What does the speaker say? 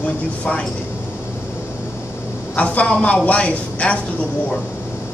When you find it. I found my wife after the war.